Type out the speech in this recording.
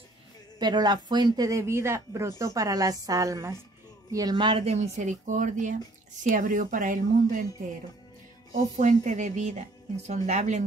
Pero la fuente de vida brotó para las almas y el mar de misericordia se abrió para el mundo entero. Oh fuente de vida, insondable.